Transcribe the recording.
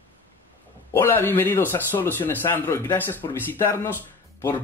Hola, bienvenidos a Soluciones Android. Gracias por visitarnos, por